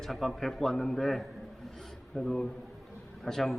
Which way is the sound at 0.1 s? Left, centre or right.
Centre.